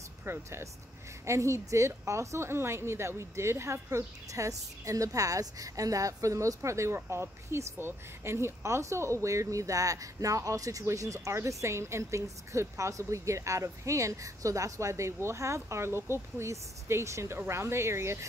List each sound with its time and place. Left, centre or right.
0.2 s a woman's voice: right